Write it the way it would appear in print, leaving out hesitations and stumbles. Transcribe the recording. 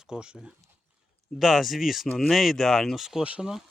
Скошую. Да, звісно, не ідеально скошено.